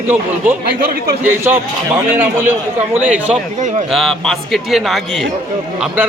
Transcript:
বলবো যে এইসব বামের আমলে অমুক আমলে এইসব পাশ কেটিয়ে না গিয়ে আপনারা।